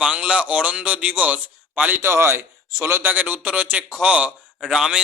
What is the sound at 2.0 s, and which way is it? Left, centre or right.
Speech, right.